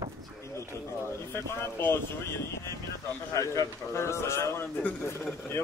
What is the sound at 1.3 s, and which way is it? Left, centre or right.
Speech, left.